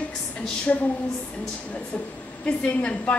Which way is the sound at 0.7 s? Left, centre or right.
Left.